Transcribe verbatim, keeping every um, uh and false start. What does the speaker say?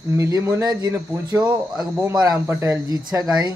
मिली मुने जिन पूछो अग बोमाराम पटेल जी छे गाई।